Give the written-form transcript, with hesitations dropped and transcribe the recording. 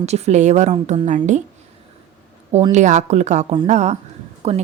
మంచి ఫ్లేవర్ ఉంటుందండి. ఓన్లీ ఆకులు కాకుండా కొన్ని.